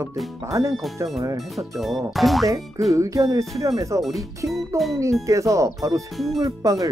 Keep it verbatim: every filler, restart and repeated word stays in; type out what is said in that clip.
여러분들이 많은 걱정을 했었죠. 근데 그 의견을 수렴해서 우리 킹동님께서 바로 생물빵을